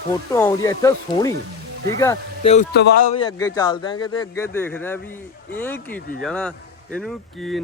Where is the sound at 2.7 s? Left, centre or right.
Left.